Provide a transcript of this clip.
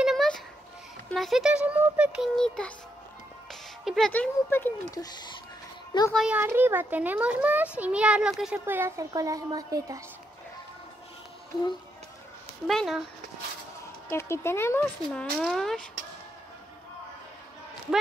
Tenemos macetas muy pequeñitas y platos muy pequeñitos. Luego ahí arriba tenemos más y mirad lo que se puede hacer con las macetas. Bueno, y aquí tenemos más.